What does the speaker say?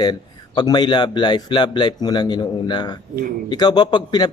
Pag may love life, love life mo nang inuuna. Ikaw ba pag